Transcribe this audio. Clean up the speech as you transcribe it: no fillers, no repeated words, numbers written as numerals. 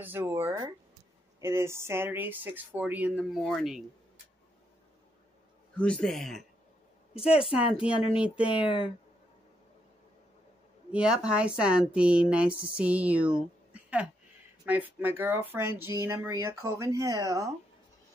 Azure. It is Saturday, 6:40 in the morning. Who's that? Is that Santi underneath there? Yep. Hi, Santi. Nice to see you. My girlfriend, Gina Maria Coven Hill.